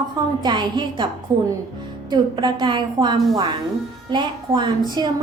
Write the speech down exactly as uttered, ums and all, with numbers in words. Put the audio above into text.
ข้องใจให้กับคุณ จุดประกายความหวังและความเชื่อ